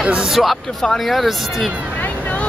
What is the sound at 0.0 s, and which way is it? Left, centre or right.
Speech, right.